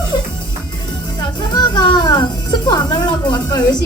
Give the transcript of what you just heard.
자, 사나가 스포 안 하려고 아까 열심히.